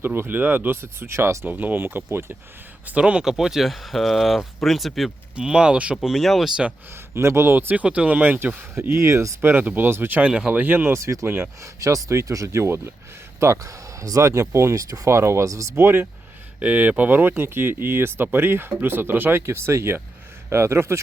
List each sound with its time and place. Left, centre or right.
0.0 s speech: right
1.5 s speech: right
2.8 s speech: centre
5.4 s speech: centre
7.1 s speech: right
8.7 s speech: right
15.7 s speech: right
16.6 s speech: centre; by 21.0 s right